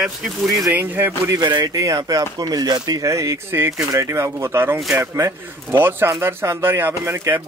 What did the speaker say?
Caps की पूरी range है, पूरी वैरायटी यहाँ पे आपको मिल जाती है। एक से एक वैरायटी मैं आपको बता रहा हूँ कैप में। बहुत शानदार शानदार यहाँ पे मैंने कैप।